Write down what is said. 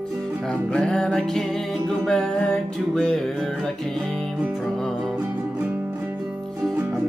I'm glad I can't go back to where I came from. I'm